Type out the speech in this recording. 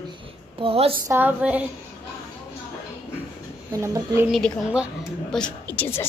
बहुत साफ है। मैं नंबर प्लेट नहीं दिखाऊंगा, बस पीछे से।